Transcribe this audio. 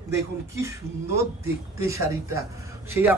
দেখুন কি সুন্দর দেখতে শাড়িটা, সেই।